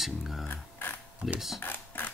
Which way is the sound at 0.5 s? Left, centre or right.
Left.